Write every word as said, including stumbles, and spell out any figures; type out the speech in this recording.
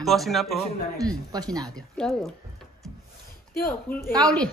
पसिना पो हो। उम्, पसिना हो त्यो। त्यो फुल। काउली।